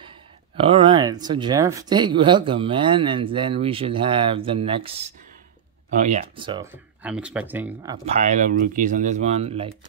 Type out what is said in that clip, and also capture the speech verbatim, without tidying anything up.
All right, so Jeff Teague, welcome, man. And then we should have the next. Oh, yeah, so I'm expecting a pile of rookies on this one, like.